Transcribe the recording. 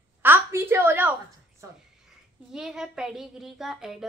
आप पीछे हो जाओ। अच्छा सॉरी। ये है पेडिग्री का।